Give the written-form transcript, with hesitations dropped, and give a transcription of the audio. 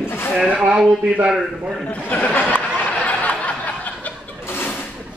And all will be better in the morning.